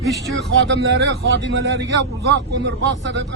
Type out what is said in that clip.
Ishchi xodimlari, xodimalariga uzoq umr, baxt saodat.